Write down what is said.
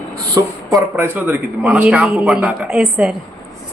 Super price లో దొరికింది మన స్టాంప్ పడ్డాక. Yes sir.